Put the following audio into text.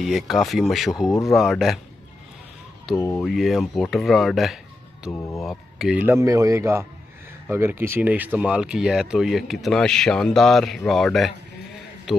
ये काफ़ी मशहूर राड है, तो ये इम्पोर्टर राड है, तो आपके इल्म में होएगा अगर किसी ने इस्तेमाल किया है तो ये कितना शानदार रॉड है। तो।